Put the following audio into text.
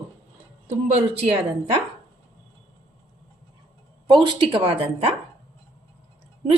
ತುಂಬ ರುಚಿಯಾದಂಥ, ಪೌಷ್ಟಿಕವಾದಂಥ.